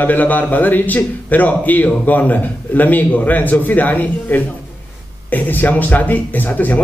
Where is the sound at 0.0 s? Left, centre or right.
Left.